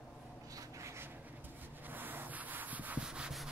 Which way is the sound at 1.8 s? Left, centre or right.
Right.